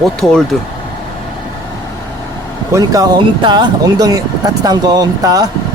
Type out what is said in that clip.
Auto hold. 보니까 엉따, 엉덩이 따뜻한 거 엉따.